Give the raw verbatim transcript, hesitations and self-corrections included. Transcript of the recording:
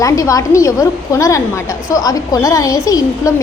అలాంటి వాటిని ఎవరు కొనరనమాట. సో అవి కొనరు అనేసి ఇంట్లో.